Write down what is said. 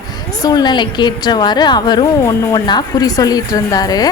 சூழ்நிலைக்கேற்றவாறு அவரும் ஒன்று ஒன்றா குறி சொல்லிட்டு இருந்தார்.